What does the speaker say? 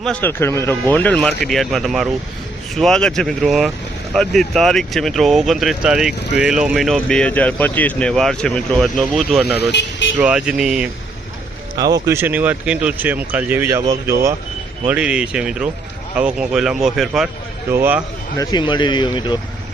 નમસ્કાર ખેડૂત મિત્રો, ગોંડલ માર્કેટ યાર્ડમાં તમારું સ્વાગત છે મિત્રો. આજની તારીખ છે મિત્રો 29 તારીખ, પહેલો મહિનો 2025ને વાર છે મિત્રો આજનો બુધવારના રોજ. મિત્રો, આજની આવક વિશેની વાત કરીએ તો છે એમ કાલ જેવી જ આવક જોવા મળી રહી છે મિત્રો. આવકમાં કોઈ લાંબો ફેરફાર જોવા નથી મળી રહ્યો મિત્રો.